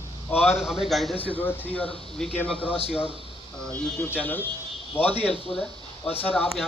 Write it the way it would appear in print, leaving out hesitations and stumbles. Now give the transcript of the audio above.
और हमें गाइडेंस की ज़रूरत थी और we came across your YouTube channel, बहुत ही हेल्पफुल है। और सर आप यहाँ।